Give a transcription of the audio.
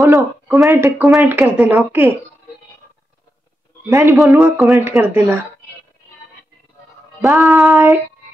बोलो, कमेंट कर देना, ओके? मैं नहीं बोलूँगा, कमेंट कर देना। बाय।